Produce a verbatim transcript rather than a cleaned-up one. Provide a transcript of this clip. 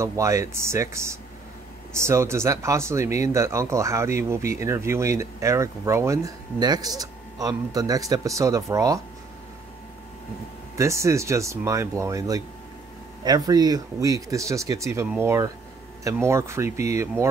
The Wyatt Sicks. So does that possibly mean that Uncle Howdy will be interviewing Erick Rowan next on the next episode of Raw? This is just mind-blowing. Like, every week this just gets even more and more creepy, more